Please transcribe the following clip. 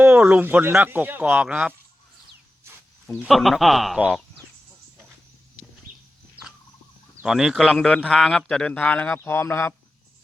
ลุงพลนักกกอกนะครับ ลุงพลนักกกอก ตอนนี้กำลังเดินทางครับ จะเดินทางแล้วครับ พร้อมแล้วครับ